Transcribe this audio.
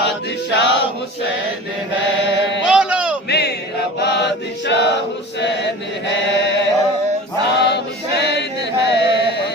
बादशाह हुसैन है। बोलो मेरा बादशाह हुसैन है, हाँ हुसैन है।